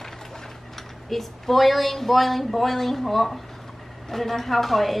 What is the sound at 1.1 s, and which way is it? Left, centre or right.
Speech, centre.